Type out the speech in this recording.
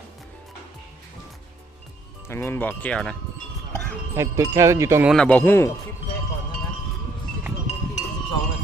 ทางนู้นบ่อแก้วนะ ถ้าอยู่ตรงนู้นนะบ่อหู้ คลิปแรกก่อนนะ 12 นา